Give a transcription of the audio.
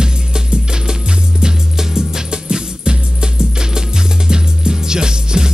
Just.